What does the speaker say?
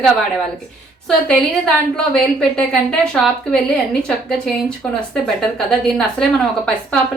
వాడే వాళ్ళకి. సో తెలియని దాంట్లో వేలు పెట్టే కంటే షాప్కి వెళ్ళి అన్ని చక్కగా చేయించుకొని వస్తే బెటర్ కదా. దీన్ని అసలే మనం ఒక పసిపాప.